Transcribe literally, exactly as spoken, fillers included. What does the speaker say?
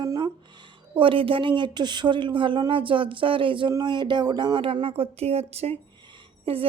জন্য। ওর ইদানিং একটু শরীর ভালো না, জ্বর জ্বর, এই জন্য এটা ওটা আমার রান্না করতেই হচ্ছে। এই যে।